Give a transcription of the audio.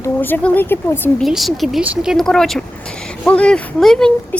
Дуже великий, потім більшенький, більшенький. Ну, коротше, полив ливень.